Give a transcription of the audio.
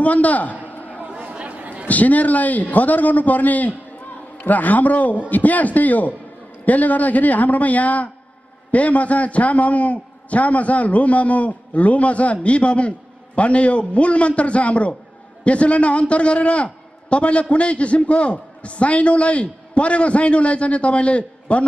सबभन्दा सिनियरलाई कदर गर्नुपर्ने र हाम्रो इतिहास त्यही हो। त्यसले गर्दाखेरि हाम्रोमा यहाँ पे मसा छ्या ममु, छ्या मसा लु ममु, लु मसा मी ममु भन्ने यो मूल मन्त्र छ हाम्रो। त्यसैलाई नै अन्तर गरेर तपाईँले कुनै किसिमको साइनोलाई, परेको साइनोलाई चाहिँ तपाईँले भन्नु।